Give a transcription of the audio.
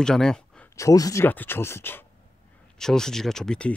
보이잖아요. 저수지 같아, 저수지. 저수지가 저 밑에.